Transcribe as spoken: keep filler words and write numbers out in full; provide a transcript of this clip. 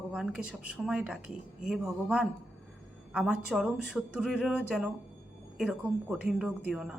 ভগবানকে সবসময় ডাকি, হে ভগবান, আমার চরম শত্রুরেরও যেন এরকম কঠিন রোগ দিও না।